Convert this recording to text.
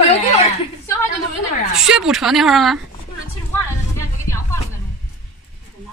小孩就都是那种。学步车那会儿吗？就是骑着玩的那种，连这个地方滑的那种。